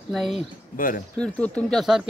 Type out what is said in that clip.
नाही. फिरतो तुमच्यासारखे.